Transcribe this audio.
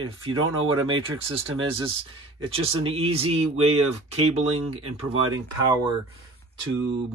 If you don't know what a matrix system is, it's just an easy way of cabling and providing power to